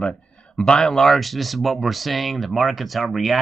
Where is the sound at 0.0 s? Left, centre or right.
Left.